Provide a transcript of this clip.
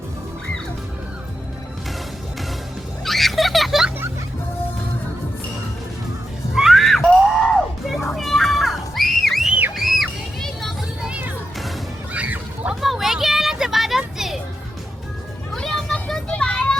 죄송해요. 엄마 외계인한테 맞았지? 우리 엄마 쏘지 마요.